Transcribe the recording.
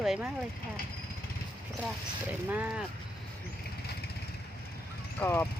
วยมากเลยค่ะ รากสวยมาก กรอบ